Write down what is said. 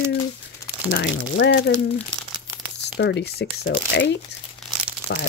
911, 3608, 5.